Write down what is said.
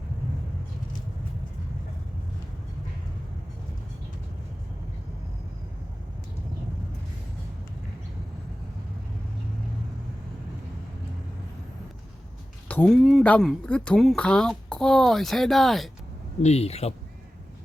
ถุงดำหรือถุงขาวก็ใช้ได้ นี่ครับ